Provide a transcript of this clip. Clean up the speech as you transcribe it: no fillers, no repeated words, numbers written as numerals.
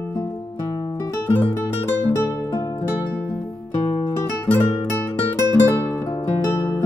(no speech)